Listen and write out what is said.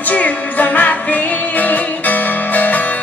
Shoes on my feet.